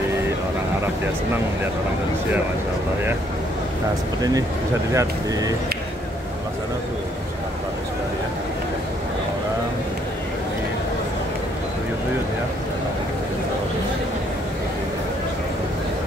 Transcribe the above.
Orang Arab ya senang melihat orang Indonesia, Masya Allah ya. Nah, seperti ini bisa dilihat di sebelah sana tuh sangat ramai sekali ya. Orang-orang lagi berduyun-duyun ya datang ke Masjidil Haram. Masya Allah.